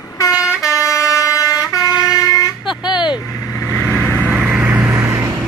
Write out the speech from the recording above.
Hey.